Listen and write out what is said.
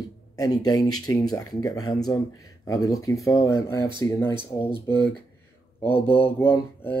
Any Danish teams that I can get my hands on, I'll be looking for. I have seen a nice Aalborg one.